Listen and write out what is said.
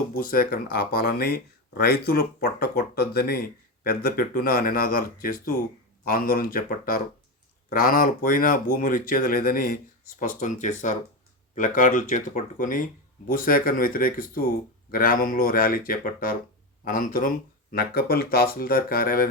భూసేకరణ ఆపాలని, రైతులు పొట్టకొట్టొద్దని పెద్ద పెట్టున నినాదాలు చేస్తూ ఆందోళన చేపట్టారు. ప్రాణాలు పోయినా భూములు ఇచ్చేది లేదని స్పష్టం చేశారు. ప్లకార్డులు చేతపట్టుకుని భూసేకరణ వ్యతిరేకిస్తూ గ్రామంలో ర్యాలీ చేపట్టారు. అనంతరం నక్కపల్లి తహసీల్దార్ కార్యాలయం.